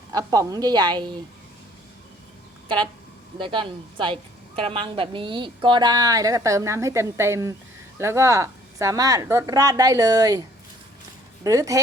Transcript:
เอาป๋องใหญ่ๆ กระเดี๋ยวกันใส่กระมังแบบนี้ก็ได้แล้วก็เติมน้ำให้เต็มๆแล้วก็สามารถรดราดได้เลย หรือเท